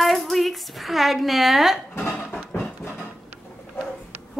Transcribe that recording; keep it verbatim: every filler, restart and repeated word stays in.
Five weeks pregnant.